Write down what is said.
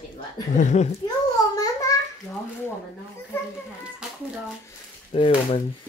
点乱。有我们吗？有我们呢，我看给你看，超酷的哦。对，我们。